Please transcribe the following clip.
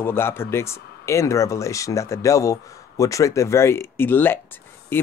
What God predicts in the Revelation, that the devil will trick the very elect.